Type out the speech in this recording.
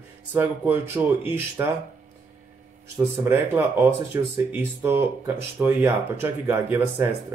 Svako ko je čuo išta što sam rekla, osjećao se isto što i ja, pa čak i Gagijeva sestra.